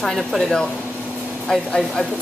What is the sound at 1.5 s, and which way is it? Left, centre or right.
Speech, centre.